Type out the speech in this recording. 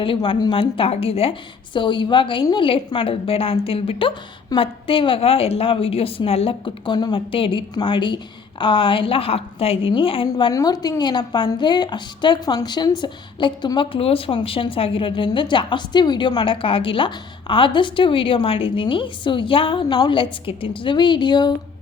One month ಆಗಿದೆ. So ಇವಾಗ ಇನ್ನೂ ಲೇಟ್ ಮಾಡೋದು ಬೇಡ ಅಂತೇಳ್ಬಿಟ್ಟು ಮತ್ತೆ ಇವಾಗ ಎಲ್ಲ ವೀಡಿಯೋಸ್ನೆಲ್ಲ ಕುತ್ಕೊಂಡು ಮತ್ತೆ ಎಡಿಟ್ ಮಾಡಿ ಎಲ್ಲ ಹಾಕ್ತಾಯಿದ್ದೀನಿ. And one more thing ಏನಪ್ಪ ಅಂದರೆ, ಅಷ್ಟಾಗಿ ಫಂಕ್ಷನ್ಸ್ ಲೈಕ್ ತುಂಬ ಕ್ಲೋಸ್ ಫಂಕ್ಷನ್ಸ್ ಆಗಿರೋದ್ರಿಂದ ಜಾಸ್ತಿ ವೀಡಿಯೋ ಮಾಡೋಕ್ಕಾಗಿಲ್ಲ. ಆದಷ್ಟು ವೀಡಿಯೋ ಮಾಡಿದ್ದೀನಿ. So yeah, now let's get into the video.